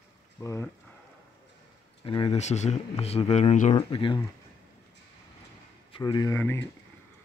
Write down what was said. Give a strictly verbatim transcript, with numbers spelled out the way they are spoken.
But anyway, this is it. This is the Veterans Art again. Pretty uh, neat.